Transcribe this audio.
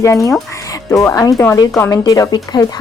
জানিও। তো আমি তোমাদের কমেন্টের অপেক্ষায়।